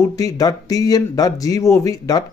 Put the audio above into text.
.tn.gov.